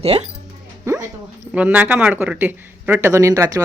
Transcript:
ಒಂದು ನಾಲ್ಕ ಮಾಡ್ಕೊ ರೊಟ್ಟಿ. ರೊಟ್ಟಿ ಅದು ನೀನು ರಾತ್ರಿ.